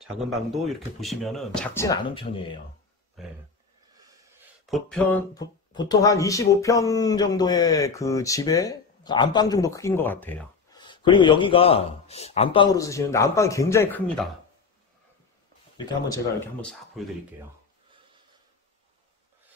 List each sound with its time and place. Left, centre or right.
0.5 s speech: centre
3.2 s speech: centre
4.6 s speech: centre
15.8 s speech: centre
17.0 s speech: centre